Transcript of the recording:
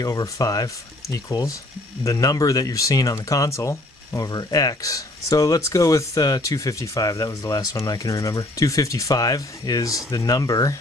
Over 5 equals the number that you're seeing on the console over x. So let's go with 255. That was the last one I can remember. 255 is the number.